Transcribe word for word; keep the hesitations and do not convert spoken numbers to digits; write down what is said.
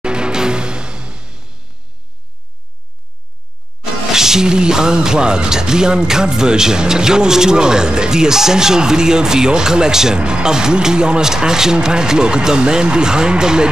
Sheedy Unplugged, the uncut version, yours to own, the essential video for your collection. A brutally honest, action-packed look at the man behind the legend.